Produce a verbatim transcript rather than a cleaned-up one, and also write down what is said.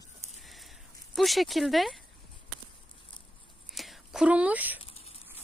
Bu şekilde kurumuş.